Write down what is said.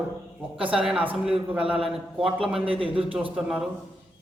ఒక్కసారైనా అసెంబ్లీకి వెళ్ళాలని కోట్ల మంది అయితే ఎదురు చూస్తున్నారు.